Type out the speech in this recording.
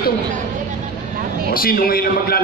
O sino ngayon ang maglalakad?